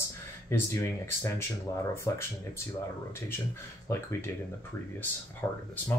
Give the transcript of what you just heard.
Is doing extension, lateral flexion, ipsilateral rotation, like we did in the previous part of this muscle.